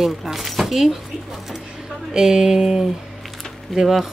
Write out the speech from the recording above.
Aquí. Debajo.